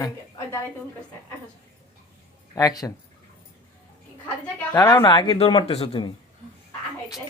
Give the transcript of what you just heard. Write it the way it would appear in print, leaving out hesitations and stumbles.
ওই দাঁড়াইতে মন করছে। অ্যাকশন। খাদিজা কেমন? দাঁড়াও না, আগে দৌড় মারতেছো তুমি। আইতে।